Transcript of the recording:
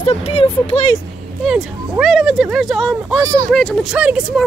It's a beautiful place, and right over there, there's an awesome bridge. I'm gonna try to get some more.